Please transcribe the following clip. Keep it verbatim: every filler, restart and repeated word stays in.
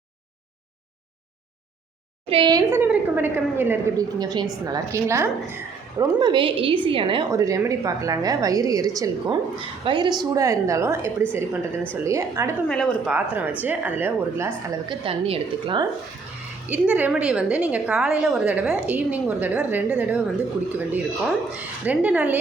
Friends அனைவருக்கும் வணக்கம். எல்லாருக்கும் எப்படி இருக்கீங்க ஃப்ரெண்ட்ஸ்? நல்லா இருக்கீங்களா? ரொம்பவே ஈஸியான ஒரு ரெமெடி பார்க்கலாங்க. வயிறு எரிச்சலுக்கும் வயிறு சூடாக இருந்தாலும் எப்படி சரி பண்ணுறதுன்னு சொல்லி அடுப்பு மேலே ஒரு பாத்திரம் வச்சு அதில் ஒரு கிளாஸ் அளவுக்கு தண்ணி எடுத்துக்கலாம். இந்த ரெமடியை வந்து நீங்கள் காலையில் ஒரு தடவை, ஈவினிங் ஒரு தடவை, ரெண்டு தடவை வந்து குடிக்க வேண்டி இருக்கும். ரெண்டு நாள்லேயே.